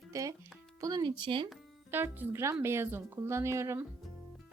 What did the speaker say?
Bunun için 400 gram beyaz un kullanıyorum.